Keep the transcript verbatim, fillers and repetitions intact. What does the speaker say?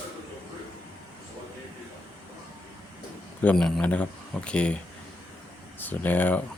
เริ่มหนึ่งแล้วนะครับ โอเค สุดแล้ว